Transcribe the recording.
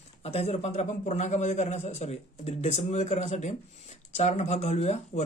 आता ह्याचं रूपांतर आपण पूर्णांकामध्ये करण्यासाठी, सॉरी, डेसिमलमध्ये करण्यासाठी 4 न भाग घालूया.